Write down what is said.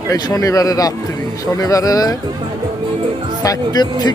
এই শনিবারের রাত্রি, শনিবারে 4টের থেকে।